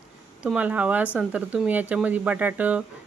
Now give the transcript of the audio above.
तुम्हाला हवा असेल तर तुम्ही याच्यामध्ये बटाटं.